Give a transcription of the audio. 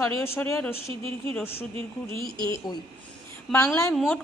সরেয় সরেয়া, রস্যি দীর্ঘি, রস্যু দীর্ঘ, রি, এ, ঐ। বাংলায় মোট